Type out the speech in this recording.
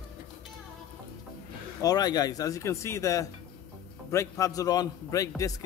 Alright guys, as you can see, the brake pads are on, brake disc